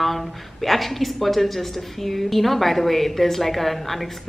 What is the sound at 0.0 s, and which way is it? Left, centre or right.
Speech, centre.